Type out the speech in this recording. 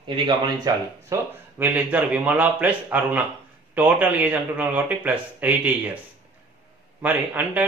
ఇది గమనించాలి. సో వీళ్ళిద్దరు Vimala plus Aruna total age అంటున్నారు కాబట్టి ప్లస్ 80 ఇయర్స్. మరి.